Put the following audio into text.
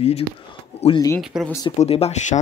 Vídeo o link para você poder baixar.